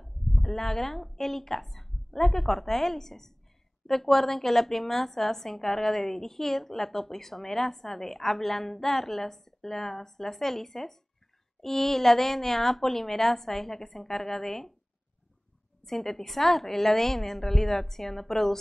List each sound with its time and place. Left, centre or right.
0.0 s a woman's voice: centre
15.8 s a woman's voice: centre